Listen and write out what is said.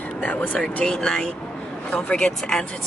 That was our date night. Don't forget to enter.